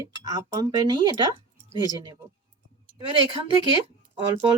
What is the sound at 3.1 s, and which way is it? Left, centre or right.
Speech, centre.